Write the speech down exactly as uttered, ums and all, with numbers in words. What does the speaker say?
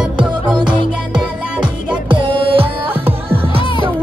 보고 내가 날라리 같대요.